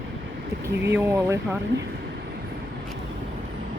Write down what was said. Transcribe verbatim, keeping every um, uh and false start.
Такі віоли гарні.